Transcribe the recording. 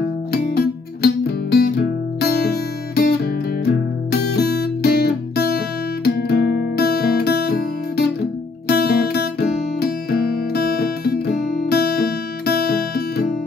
(no speech)